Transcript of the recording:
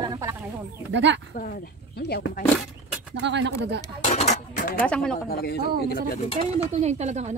Wala nang palaka ngayon. Daga. Hindi ako kumakain. Nakakain ako daga. Gasang manok. Oo, masarap din. Pero yung luto niya yung talagang ano.